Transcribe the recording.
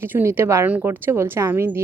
কিছু নিতে বারণ করছে, বলছে আমি দিয়ে।